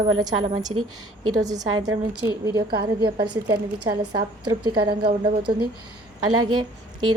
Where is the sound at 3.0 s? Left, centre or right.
Right.